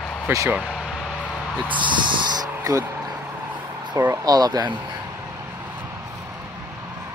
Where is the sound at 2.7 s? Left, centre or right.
Right.